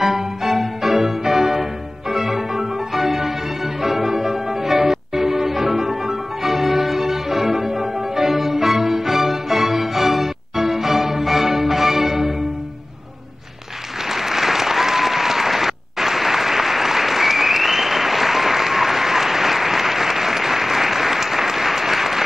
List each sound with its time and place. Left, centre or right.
0.0 s music: centre
14.0 s applause: centre